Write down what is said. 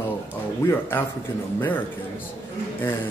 We are African Americans, and